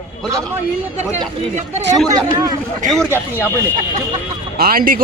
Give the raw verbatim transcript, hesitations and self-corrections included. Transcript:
Aunty.